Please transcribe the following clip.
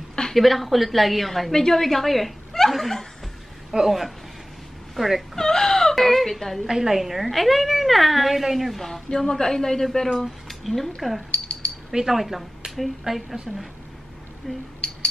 Di ba nakakulot lagi yung kanya? Medyo wig kayo eh. Oo nga. Correct. Sa hospital. Eyeliner? Eyeliner na! May eyeliner ba? Hindi ako mag-eyeliner pero Inom ka. Wait lang, wait lang. Ay, asan na? Ay.